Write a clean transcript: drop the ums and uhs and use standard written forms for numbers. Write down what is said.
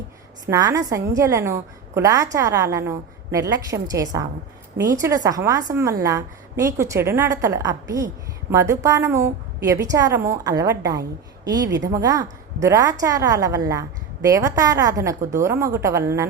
స్నాన సంధ్యలను, కులాచారాలను నిర్లక్ష్యం చేశావు. నీచుల సహవాసం వల్ల నీకు చెడు నడతలు అబ్బి మధుపానము, వ్యభిచారము అలవడ్డాయి. ఈ విధముగా దురాచారాల వల్ల దేవతారాధనకు దూరమగుట వలన.